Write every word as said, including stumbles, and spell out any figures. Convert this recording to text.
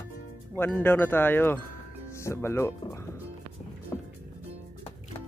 One down na tayo sa balo.